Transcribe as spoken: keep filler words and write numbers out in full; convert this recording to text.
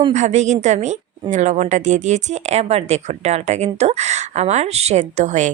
ভাবেই কিন্তু আমি লবণটা দিয়ে দিয়েছি। এবার দেখো ডালটা কিন্তু আমার সেদ্ধ হয়ে।